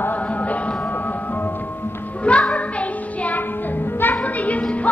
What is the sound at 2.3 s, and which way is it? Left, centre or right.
Music, left.